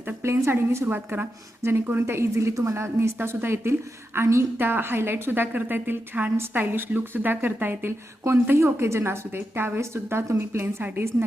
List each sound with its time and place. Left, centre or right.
0.0 s a woman's voice: right
0.9 s a woman's voice: right
8.4 s a woman's voice: right